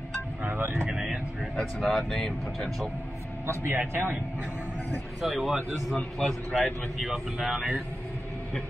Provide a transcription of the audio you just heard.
I thought you were going to answer it. That's an odd name, Potential. Must be Italian. I tell you what, this is unpleasant riding with you up and down here.